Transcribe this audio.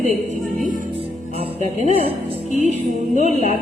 দেখছি দিদি, আপনাকে না কি সুন্দর।